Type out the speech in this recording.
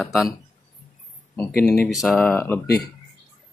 Mungkin ini bisa lebih.